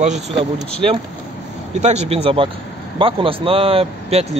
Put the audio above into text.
Ложить сюда будет шлем и также бензобак. Бак у нас на 5 литров.